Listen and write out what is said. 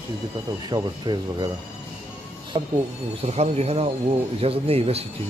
चीज़ दिखाता हूँ, shower trays वगैरह। आपको गुसलखाना जो है ना वो इजाज़त नहीं है वैसी चीज़।